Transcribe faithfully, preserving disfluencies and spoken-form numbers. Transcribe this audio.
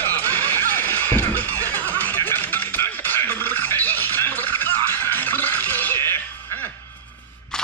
(no speech)